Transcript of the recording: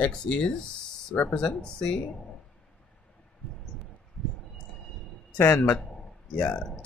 X is represents, see? 10, yeah.